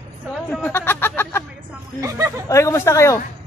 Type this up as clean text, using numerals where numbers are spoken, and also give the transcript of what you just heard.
Ay, kumusta kayo?